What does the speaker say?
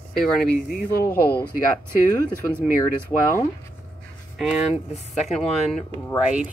They're going to be these little holes. You got two. This one's mirrored as well. And the second one right